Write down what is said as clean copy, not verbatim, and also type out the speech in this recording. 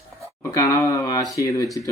അപ്പോൾ കണവ വാഷ് ചെയ്ത് വെച്ചിട്ടുണ്ട്.